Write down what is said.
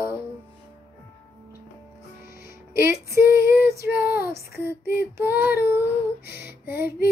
If teardrops could be bottled, there'd be.